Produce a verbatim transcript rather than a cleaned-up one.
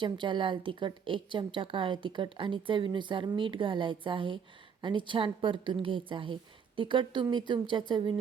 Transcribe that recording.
चमचा लाल तिखट, एक चमचा काळं तिखट आणि चवीनुसार मीठ घालायचं आहे आणि छान परतून घ्यायचं आहे. तिखट तुम्ही तुमच्या चवीनुसार.